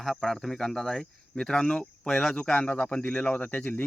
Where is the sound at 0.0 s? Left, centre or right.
Centre.